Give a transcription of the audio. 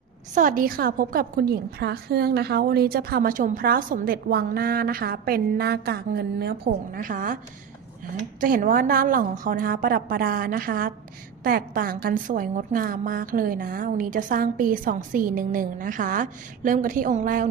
สวัสดีค่ะ พบกับคุณหญิงพระเครื่องนะคะ วันนี้จะพามาชมพระสมเด็จวังหน้านะคะ เป็นหน้ากากเงินเนื้อผงนะคะ จะเห็นว่าด้านหลังของเขานะคะ ประดับประดานะคะ แตกต่างกันสวยงดงามมากเลยนะองค์นี้จะสร้างปี 2411 นะคะ เริ่มกันที่องค์แรก